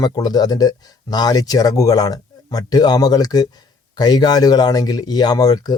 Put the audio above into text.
ആമയ്ക്കുള്ളത് അതിന്റെ 4 ചിറകുകളാണ്. മറ്റ് ആമകൾക്ക് കൈകാലുകളാണെങ്കിൽ ഈ ആമകൾക്ക്